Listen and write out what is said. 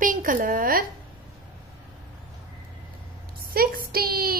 Pink color. 16.